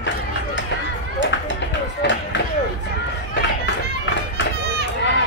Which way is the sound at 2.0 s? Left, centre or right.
Left.